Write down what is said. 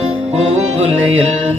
പൂങ്കുലയല്ല.